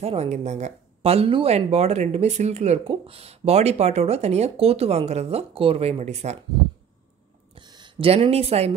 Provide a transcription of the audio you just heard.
வாங்கியிருந்தாங்க. பல்லு and border ரெண்டுமே சில்கில் இருக்கும். பாடி பார்ட்டோட தனியாக கோத்து வாங்குறது தான் கோர்வை மடிசார். ஜனனி சாய்.